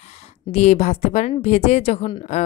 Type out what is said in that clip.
দিয়ে ভাজতে পারেন। ভেজে যখন